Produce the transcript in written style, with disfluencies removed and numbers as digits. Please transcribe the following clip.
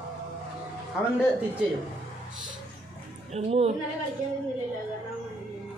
അവൻ തിരിച്ചു തരും. അമ്മോ. ഇന്നലെ കളിക്കാൻ ഇരുന്നില്ലല്ലോ, കാരണം.